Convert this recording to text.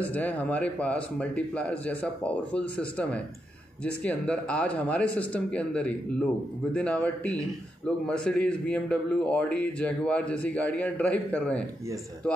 हैं, हमारे पास मल्टीप्लायर्स जैसा पावरफुल सिस्टम है जिसके अंदर आज हमारे सिस्टम के अंदर ही लोग with in our team लोग मर्सिडीज, BMW, Audi, Jaguar जैसी गाड़ियां ड्राइव कर रहे हैं। Yes sir. तो।